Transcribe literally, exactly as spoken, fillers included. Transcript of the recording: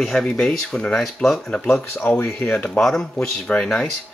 Heavy base with a nice plug, and the plug is always here at the bottom, which is very nice.